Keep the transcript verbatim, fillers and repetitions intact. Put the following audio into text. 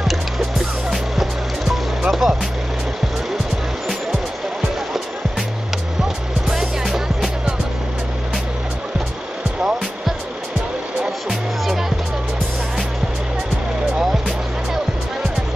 Rafat.